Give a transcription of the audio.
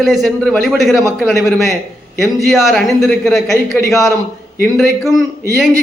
சென்று வழிபடுகிற மக்கள் அனைவருமே எம்ஜிஆர் அணிந்திருக்கிற கை கடிகாரம் இன்றைக்கும் இயங்கி.